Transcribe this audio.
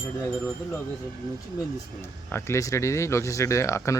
రెడ్డి దగ్గర పోతే లోకేష్ రెడ్డి నుంచి మేము తీసుకున్నాం. అఖిలేష్ రెడ్డిది లోకేష్ రెడ్డి అక్కడ.